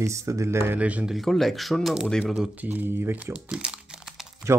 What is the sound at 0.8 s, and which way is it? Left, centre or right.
Speech, centre.